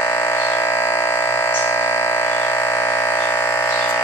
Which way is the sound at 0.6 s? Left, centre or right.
Left.